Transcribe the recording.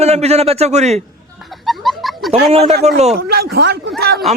আমি বিছানা পেচ্ছাপ করি, তোমার নামটা করলো। তোমরা ঘর কোথাও?